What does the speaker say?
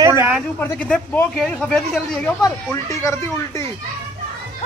बहन ऊपर से कितने वो खेल सफेदी चल रही है क्या ऊपर? उल्टी कर दी उल्टी।